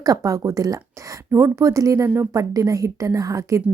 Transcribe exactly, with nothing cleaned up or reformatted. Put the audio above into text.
ಕಪ್ಪಾಗೋದಿಲ್ಲ. ನೋಡ್ಬೋದಿಲ್ಲಿ ನಾನು ಪಡ್ಡಿನ ಹಿಟ್ಟನ್ನು ಹಾಕಿದ.